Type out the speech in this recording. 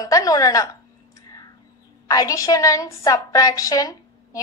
ಅಂತ ನೋಡೋಣ. Addition and subtraction.